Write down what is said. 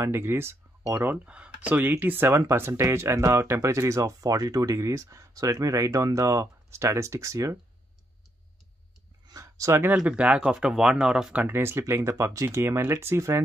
Degrees overall. So 87% and the temperature is of 42 degrees. So let me write down the statistics here. So again, I'll be back after 1 hour of continuously playing the PUBG game, and let's see friends.